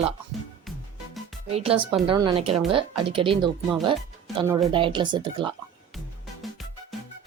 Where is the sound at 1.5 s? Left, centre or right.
Right.